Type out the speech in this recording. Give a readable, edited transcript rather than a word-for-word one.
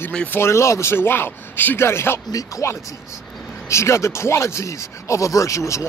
He may fall in love and say, wow, she got helpmeet qualities. She got the qualities of a virtuous woman.